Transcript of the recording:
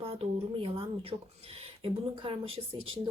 Doğru mu yalan mı? Çok bunun karmaşası içinde.